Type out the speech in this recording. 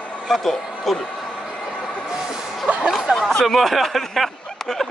ハト取る。什么啦？